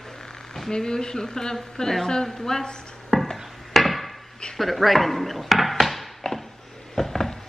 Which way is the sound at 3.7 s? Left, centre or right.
Centre.